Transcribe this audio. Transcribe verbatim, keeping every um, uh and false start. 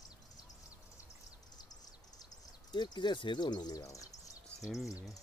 एक जैसे दोनों में यार। सेम ही है।